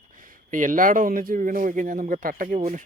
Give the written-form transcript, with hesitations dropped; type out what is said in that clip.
എല്ലായിടും ഒന്നിച്ച് വീണ് പോയി കഴിഞ്ഞാൽ നമുക്ക് തട്ടയ്ക്ക് പോലും.